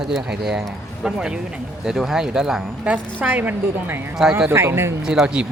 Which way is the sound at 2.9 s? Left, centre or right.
Right.